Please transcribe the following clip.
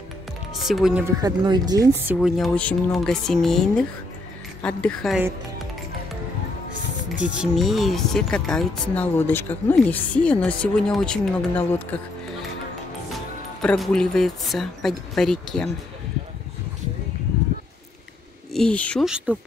Сегодня выходной день, сегодня очень много семейных отдыхает с детьми, и все катаются на лодочках. Ну, не все, но сегодня очень много на лодках прогуливается по реке. И еще что